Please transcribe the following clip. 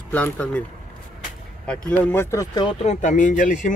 Plantas, miren. Aquí les muestro este otro, también ya le hicimos.